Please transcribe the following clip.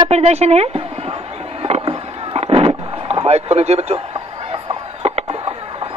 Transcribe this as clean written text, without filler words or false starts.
प्रदर्शन है। माइक तो नीचे बच्चों।